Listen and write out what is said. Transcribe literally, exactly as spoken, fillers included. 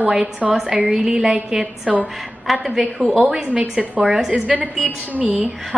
White sauce. I really like it. So Ate Vic, who always makes it for us, is gonna teach me.